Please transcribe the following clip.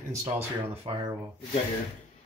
Installs here on the firewall. You've got your